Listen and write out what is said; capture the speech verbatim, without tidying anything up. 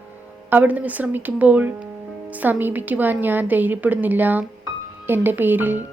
അവിടുന്ന് വിശ്രമിക്കുമ്പോൾ സമീപിക്കുവാൻ ഞാൻ ധൈര്യപ്പെടുന്നില്ല. എന്റെ പേരിൽ.